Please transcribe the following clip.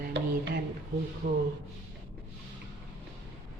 ารมีท่านคุ้มครอง